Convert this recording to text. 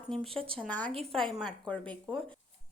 ನಿಮಿಷ ಚೆನ್ನಾಗಿ ಫ್ರೈ ಮಾಡ್ಕೊಳ್ಬೇಕು.